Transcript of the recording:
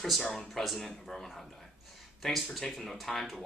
Chris Irwin, President of Irwin Hyundai. Thanks for taking the time to